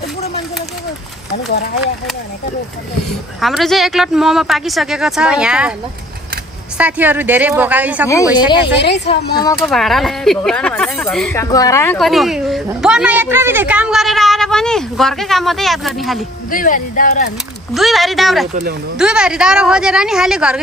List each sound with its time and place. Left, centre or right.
1.5 s speech: left
3.1 s speech: centre
6.8 s speech: centre
8.7 s speech: left
9.6 s speech: centre
16.4 s speech: left
17.7 s speech: centre
18.5 s speech: right
18.9 s speech: centre